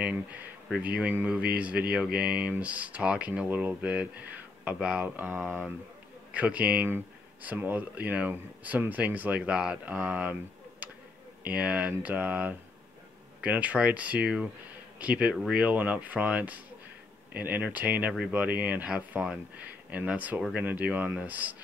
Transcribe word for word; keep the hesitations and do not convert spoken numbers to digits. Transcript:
Reviewing movies, video games, talking a little bit about um, cooking, some, you know, some things like that. Um, and uh, gonna try to keep it real and upfront and entertain everybody and have fun. And that's what we're gonna do on this.